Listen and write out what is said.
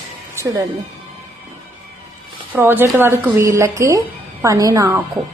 చూడండి, project work వీళ్ళకి, పని నాకు.